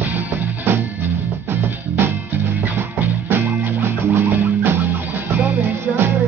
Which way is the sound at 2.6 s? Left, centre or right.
Right.